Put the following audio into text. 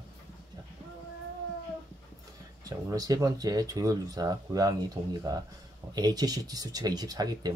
자, 오늘 세 번째 조혈주사 고양이 동이가 HCG 수치가 24기 때문에.